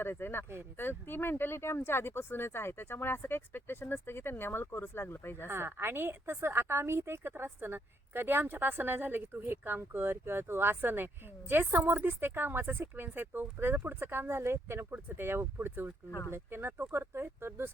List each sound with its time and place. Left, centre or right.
0.0 s speech: left
5.5 s a woman's voice: right